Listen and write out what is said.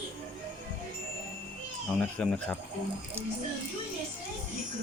น้องนักเครื่องนะครับ